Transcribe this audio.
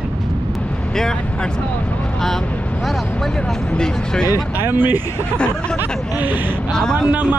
Here I am me. আমার নাম।